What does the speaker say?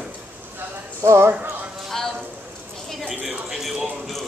Sorry. He didn't want to do it.